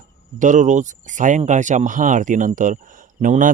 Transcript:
दररोज सायंकाळच्या महाआरतीनंतर नवनाथ.